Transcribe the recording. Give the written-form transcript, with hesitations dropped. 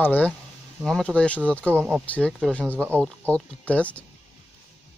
Ale mamy tutaj jeszcze dodatkową opcję, która się nazywa Output Test.